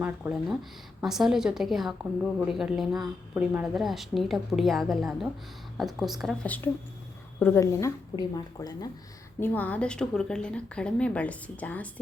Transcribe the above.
ಮಾಡ್ಕೊಳ್ಳೋಣ. ಮಸಾಲೆ ಜೊತೆಗೆ ಹಾಕ್ಕೊಂಡು ಹುರಿಗಡಲೆನ ಪುಡಿ ಮಾಡಿದ್ರೆ ಅಷ್ಟು ನೀಟಾಗಿ ಪುಡಿ ಆಗಲ್ಲ ಅದು. ಅದಕ್ಕೋಸ್ಕರ ಫಸ್ಟು ಹುರ್ಗಡ್ಲೆನ ಪುಡಿ ಮಾಡ್ಕೊಳ್ಳೋಣ. ನೀವು ಆದಷ್ಟು ಹುರ್ಗಡ್ಲೆನ ಕಡಿಮೆ ಬಳಸಿ, ಜಾಸ್ತಿ.